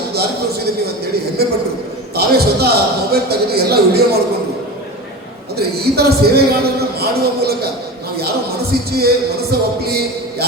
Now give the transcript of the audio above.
ದಾರಿ ತೋರಿಸಿದ್ರಿ ನೀವು ಅಂತೇಳಿ ಹೆಮ್ಮೆ ಪಟ್ಟರು. ತಾವೇ ಸ್ವತಃ ಮೊಬೈಲ್ ತೆಗೆದು ಎಲ್ಲ ವಿಡಿಯೋ ಮಾಡಿಕೊಂಡ್ರು. ಅಂದರೆ ಈ ಥರ ಸೇವೆಗಳನ್ನು ಮಾಡುವ ಮೂಲಕ ನಾವು ಯಾರೋ ಮನಸ್ಸಿಚ್ಚಿ ಮನಸ್ಸು ಒಪ್ಪಲಿ.